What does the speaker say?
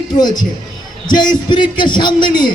রয়েছে, যে স্পিরিটকে সামনে নিয়ে।